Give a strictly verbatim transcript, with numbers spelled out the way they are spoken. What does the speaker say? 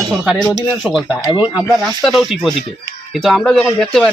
সরকারের অধীনের সকলতা এবং আমরা রাস্তাটাও ঠিক ওদিকে, কিন্তু আমরা যখন দেখতে পারি।